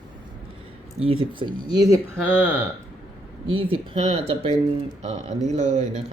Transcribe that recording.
24 25 25จะเป็นอันนี้เลยนะ